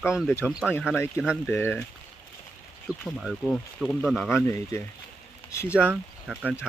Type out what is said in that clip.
가까운데 전방에 하나 있긴 한데 슈퍼 말고 조금 더 나가면 이제 시장 약간.